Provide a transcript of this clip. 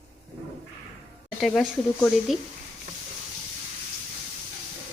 এটা এবার শুরু করে দিই।